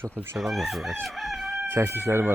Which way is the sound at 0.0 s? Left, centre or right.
Right.